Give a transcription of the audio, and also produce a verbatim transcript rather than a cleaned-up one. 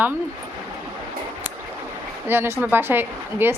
যে অনেক সময় বাসায় গেস্ট।